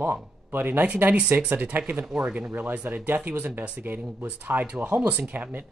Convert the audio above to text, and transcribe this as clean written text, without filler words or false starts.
Long. But in 1996, a detective in Oregon realized that a death he was investigating was tied to a homeless encampment.